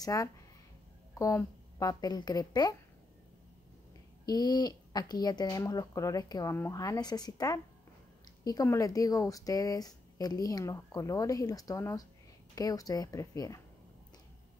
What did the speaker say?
Con papel crepé. Y aquí ya tenemos los colores que vamos a necesitar. Y como les digo, ustedes eligen los colores y los tonos que ustedes prefieran.